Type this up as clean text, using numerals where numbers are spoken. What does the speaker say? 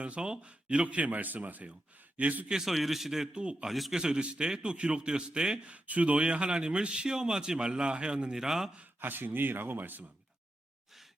이렇게 말씀하세요. 예수께서 이르시되 또 기록되었으되 주 너희의 하나님을 시험하지 말라 하였느니라 하시니라고 말씀합니다.